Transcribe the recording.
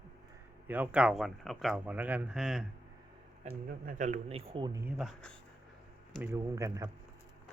เดี๋ยวเอาเก่าก่อน เอาเก่าก่อนแล้วกันห้า อันนี้น่าจะลุ้นไอ้คู่นี้ป่ะ ไม่รู้เหมือนกันครับ